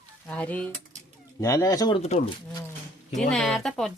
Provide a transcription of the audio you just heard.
ആര്? ഞാൻ ലേശം കൊടുത്തിട്ടുള്ളൂ. ഈ നേരത്തെ.